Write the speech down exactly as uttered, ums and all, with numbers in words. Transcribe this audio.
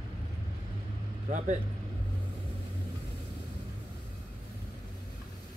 Drop it.